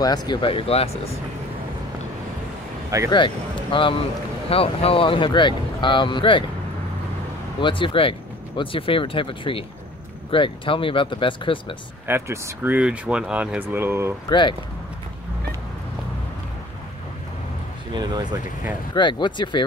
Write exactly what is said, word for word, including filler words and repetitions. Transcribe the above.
Ask you about your glasses. I Greg, um, how, how long have Greg, um, Greg, what's your, Greg, what's your favorite type of tree? Greg, tell me about the best Christmas. After Scrooge went on his little... Greg. She made a noise like a cat. Greg, what's your favorite?